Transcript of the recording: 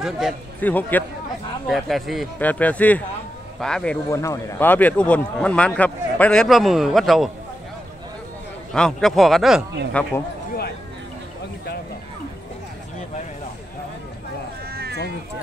07 467 884 884 ป๋าเบสอุบลเฮานี่ล่ะ ป๋าเบสอุบล มันๆ ครับ ไปเฮ็ดว่ามื้อวันเสาร์ เอา จะพ้อกันเด้อ ครับผม